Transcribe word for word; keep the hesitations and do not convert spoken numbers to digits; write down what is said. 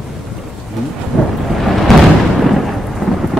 (no speech)